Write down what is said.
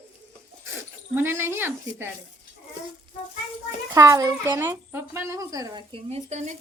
મને નહીં આપતી તારે. ખાવ એવું કે ને. પપ્પાને શું કરવા કે મેં તને.